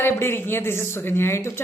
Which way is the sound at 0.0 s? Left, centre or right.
Left.